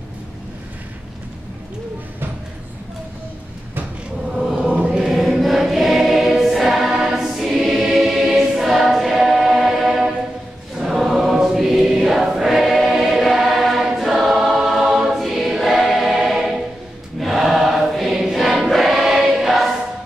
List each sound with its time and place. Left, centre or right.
4.6 s choir: right
4.9 s choir: centre